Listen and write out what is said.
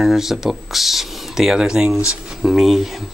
The books, the other things, me.